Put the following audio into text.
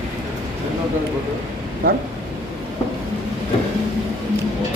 Sir.